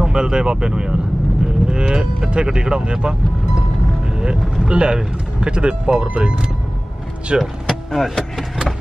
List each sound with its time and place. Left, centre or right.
0.0 s speech: right
4.6 s speech: right
7.6 s speech: centre